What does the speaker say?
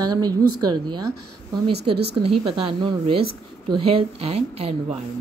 अगर हमने यूज़ कर दिया तो हमें इसका रिस्क नहीं पता, unknown risk to health and environment.